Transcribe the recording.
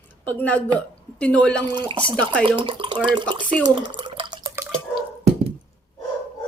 Pag nag tinolang isda kayo or paksiw.